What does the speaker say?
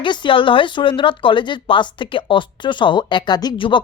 আগে শিয়ালদহের সুরেন্দ্রনাথ কলেজের পাশ থেকে অস্ত্রসহ একাধিক যুবক।